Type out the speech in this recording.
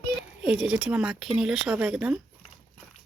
এই যে জেঠিমা মাখিয়ে নিল সব একদম।